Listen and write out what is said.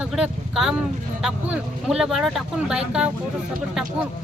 सगळे काम टाकून, मुलं बाळं टाकून, बायका पोरं सगळं टाकून.